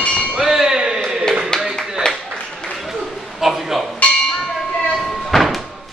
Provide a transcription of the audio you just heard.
Hey, break that. Off you go.